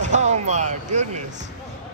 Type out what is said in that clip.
Oh my goodness.